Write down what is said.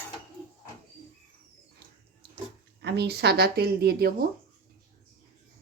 আমি সাদা তেল দিয়ে দেব।